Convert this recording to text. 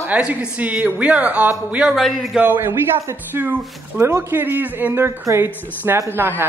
As you can see, we are up, we are ready to go, and we got the two little kitties in their crates. Snap is not happy.